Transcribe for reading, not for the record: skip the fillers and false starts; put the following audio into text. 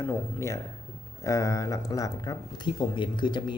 นกเนี่ย หลักๆครับที่ผมเห็นคือจะมี